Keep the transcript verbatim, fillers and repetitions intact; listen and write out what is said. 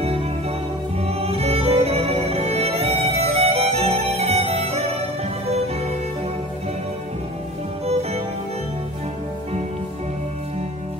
(no speech)